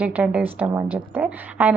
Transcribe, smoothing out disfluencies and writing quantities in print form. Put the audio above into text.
అంటే ఇష్టం అని చెప్తే ఆయన.